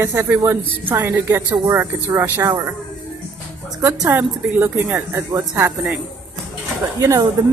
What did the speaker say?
Guess everyone's trying to get to work. It's rush hour. It's a good time to be looking at what's happening. But you know, the